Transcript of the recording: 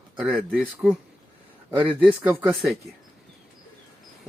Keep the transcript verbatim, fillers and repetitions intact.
Редиску. Редиска в касеті.